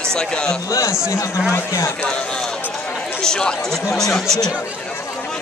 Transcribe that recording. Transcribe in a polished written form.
It's like a Unless you have the right cat. Like a shot. Shot.